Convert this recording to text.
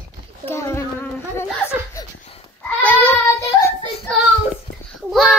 Going on a hunt. Ah, there's a ghost! Whoa!